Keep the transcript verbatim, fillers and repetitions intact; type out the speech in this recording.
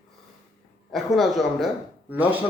এখন আসবো আমরা লসাগু।